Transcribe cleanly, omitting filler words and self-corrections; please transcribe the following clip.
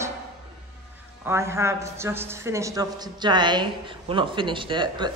I have just finished off today, well, not finished it, but